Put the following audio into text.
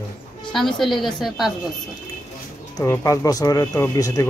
স্বামী চলে গেছে 5 বছর। তো 5 বছরে তো বিয়ে শাদী।